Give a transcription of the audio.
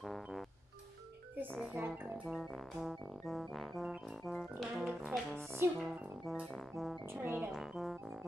This is not good. Mine looks like a soup tornado.